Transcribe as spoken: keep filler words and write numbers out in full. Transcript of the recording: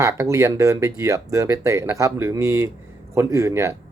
หากนักเรียนเดินไปเหยียบเดินไปเตะนะครับ หรือมีคนอื่นเนี่ย